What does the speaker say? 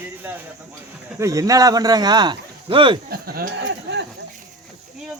ஏய், என்னடா பண்றாங்க? ஏய்.